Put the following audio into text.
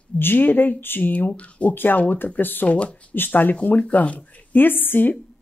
direitinho o que a outra pessoa está lhe comunicando. E se